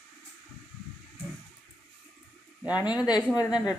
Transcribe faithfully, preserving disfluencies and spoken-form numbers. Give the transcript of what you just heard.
ജാനുവിന് ദേഷ്യം വരുന്നുണ്ട്.